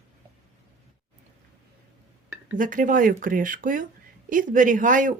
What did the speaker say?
Закриваю кришкою і зберігаю.